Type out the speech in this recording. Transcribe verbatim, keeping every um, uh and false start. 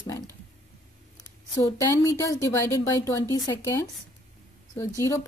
So ten meters divided by twenty seconds. So zero.